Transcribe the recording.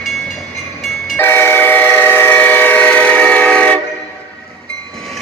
(no speech)